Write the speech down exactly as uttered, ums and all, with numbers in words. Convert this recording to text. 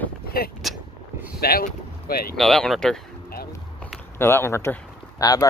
That one? Wait. No, that one right there. That one? No, that one right there. I